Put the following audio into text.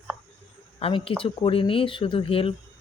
আমি কিছু করিনি, শুধু হেল্প।